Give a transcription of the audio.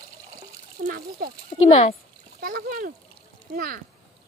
মাছ আছে। কি মাছ? তেলাপিয়া না।